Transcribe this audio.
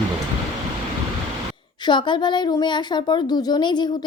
সকালবেলায় রুমে আসার পর দুজনেই যেহেতু